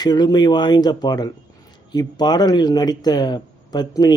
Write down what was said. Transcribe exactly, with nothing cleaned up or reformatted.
செழுமை வாய்ந்த பாடல். இப்பாடலில் நடித்த பத்மினி.